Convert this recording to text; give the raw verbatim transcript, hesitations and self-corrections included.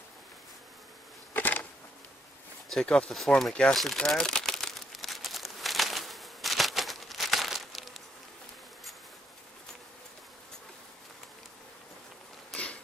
Take off the formic acid pads.